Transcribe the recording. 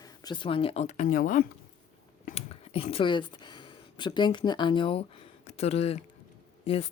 Przesłanie od anioła. I tu jest przepiękny anioł, który jest